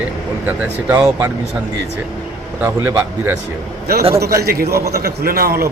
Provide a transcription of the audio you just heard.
কলকাতায়, সেটাও পারমিশন দিয়েছে, ওটা হলে 82 হবে। দাদা, গতকাল যে গেরুয়া পতাকা খুলে নেওয়া হলো।